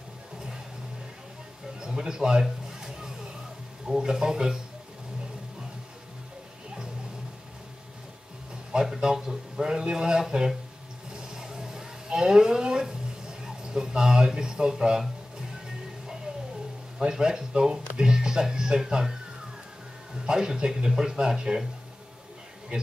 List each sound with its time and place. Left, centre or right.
1.8 s a man's voice: centre
2.4 s a sound: centre
3.8 s speech: centre
8.7 s speech: centre
11.1 s a sound: centre
17.0 s speech: centre
20.2 s speech: centre